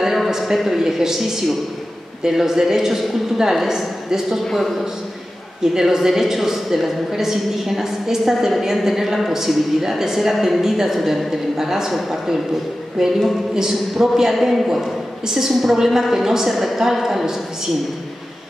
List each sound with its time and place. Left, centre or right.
0.0 s a sound: centre
0.7 s a woman's voice: centre
4.5 s a man's voice: centre
5.8 s a woman's voice: centre